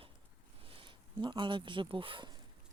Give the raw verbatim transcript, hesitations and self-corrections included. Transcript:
No ale grzybów.